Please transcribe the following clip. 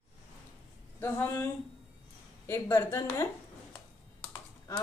तो हम एक बर्तन में।